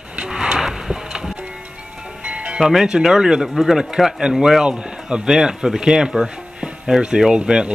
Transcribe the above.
So I mentioned earlier that we're going to cut and weld a vent for the camper. There's the old vent.